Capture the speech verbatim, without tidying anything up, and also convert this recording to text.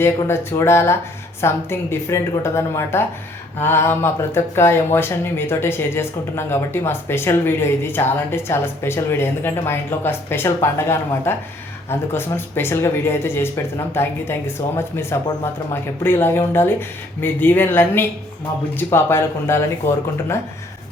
చేయకుండా చూడాలా, సంథింగ్ డిఫరెంట్గా ఉంటుంది అనమాట. మా ప్రతి ఒక్క ఎమోషన్ని మీతోటే షేర్ చేసుకుంటున్నాం కాబట్టి మా స్పెషల్ వీడియో ఇది. చాలా అంటే చాలా స్పెషల్ వీడియో, ఎందుకంటే మా ఇంట్లో ఒక స్పెషల్ పండగ అనమాట. అందుకోసం స్పెషల్గా వీడియో అయితే చేసి పెడుతున్నాం. Thank you, thank you so much. Me support మాత్రం మాకు ఎప్పుడు ఇలాగే ఉండాలి. మీ దీవెనలన్నీ మా బుజ్జి పాపాయలకు ఉండాలని కోరుకుంటున్నా.